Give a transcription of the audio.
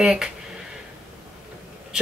Quick.